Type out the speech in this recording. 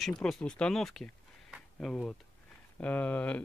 Очень просто в установке. Вот.